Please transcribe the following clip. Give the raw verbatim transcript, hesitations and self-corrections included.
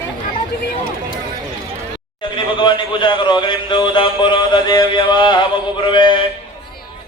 અગ્નિ ભગવાનની પૂજા કરો. અગ્નિમ દૂતાંબુરો તદેવ્યવાહમુપબ્રુવે.